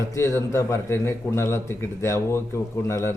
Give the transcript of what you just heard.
भारतीय जनता पार्टीने कुणाला तिकीट द्यावं किंवा कुणाला.